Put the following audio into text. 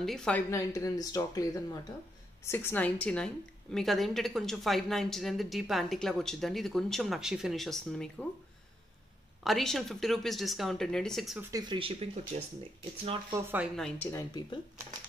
అండి. 599 స్టాక్ లేదనమాట, 699. మీకు అదేంటంటే కొంచెం 599 డీప్ యాంటిక్ లాగా వచ్చిందండి. ఇది కొంచెం నక్షి ఫినిష్ వస్తుంది మీకు. Additional 50 rupees discount అండి, 650 ఫ్రీ షిప్పింగ్ వచ్చేస్తుంది. It's not for 599 people.